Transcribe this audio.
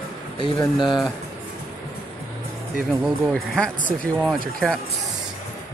They even logo your hats if you want, your caps.